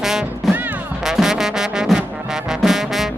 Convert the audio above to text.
(no speech)